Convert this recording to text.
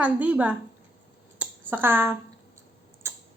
Di ba? Saka,